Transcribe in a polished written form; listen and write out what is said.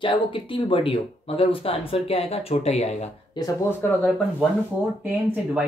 चाहे वो कितनी भी बड़ी हो, मगर उसका आंसर क्या आएगा, छोटा ही आएगा। ये सपोज करो अगर अपन 1 को 10 से डिवाइड।